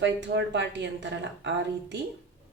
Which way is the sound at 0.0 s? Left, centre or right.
Right.